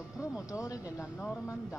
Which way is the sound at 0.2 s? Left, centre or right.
Left.